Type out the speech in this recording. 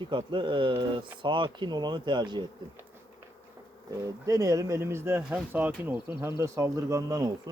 İki katlı sakin olanı tercih ettim. Deneyelim, elimizde hem sakin olsun hem de saldırgandan olsun.